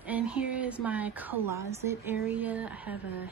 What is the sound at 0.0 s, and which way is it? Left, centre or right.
A woman's voice, centre.